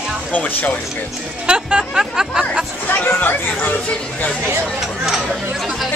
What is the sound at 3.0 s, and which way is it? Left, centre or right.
Speech, left.